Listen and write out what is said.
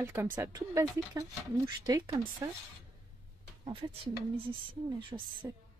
Comme ça, toute basique, hein, mouchetée comme ça. En fait, ils m'ont mis ici, mais je sais.